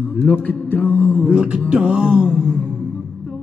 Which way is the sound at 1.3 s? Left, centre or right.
Right.